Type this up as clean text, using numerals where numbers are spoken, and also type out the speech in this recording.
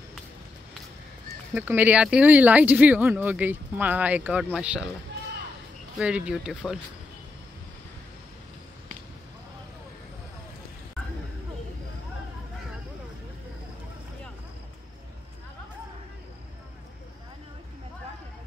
देखो मेरी आती हुई लाइट भी ऑन हो गई। My God माशाल्लाह, वेरी ब्यूटीफुल।